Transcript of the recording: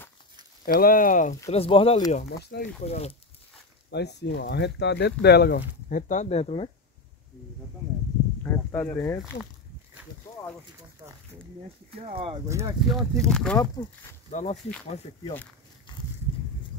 Ela transborda ali, ó. Mostra aí pra galera. Lá em cima, ó. A gente tá dentro dela, galera. A gente tá dentro, né? Exatamente. A gente tá dentro. Aqui é só água aqui quando tá. O ambiente aqui é água. E aqui é o antigo campo da nossa infância aqui, ó.